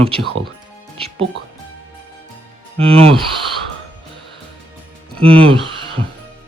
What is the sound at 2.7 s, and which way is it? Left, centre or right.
Speech, centre.